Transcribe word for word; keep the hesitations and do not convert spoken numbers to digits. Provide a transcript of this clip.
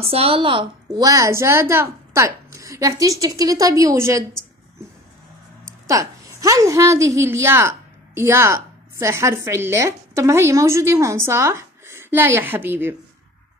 صالة، وجد. طيب رح تيجي تحكي لي طيب يوجد. طيب هل هذه الياء ياء في حرف علة؟ طب ما هي موجودة هون صح؟ لا يا حبيبي.